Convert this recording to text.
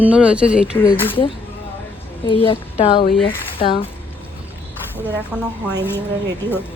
সুন্দর হয়েছে জেঠুর এদিকে, এই একটা ওই একটা, ওদের এখনো হয়নি, ওরা রেডি হচ্ছে।